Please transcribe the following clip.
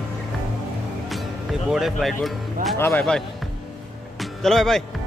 ये बोर्ड है, flight board. हाँ भाई बाय, चलो भाई बाय।